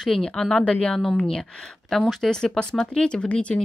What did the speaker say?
А надо ли оно мне? Потому что если посмотреть, в длительный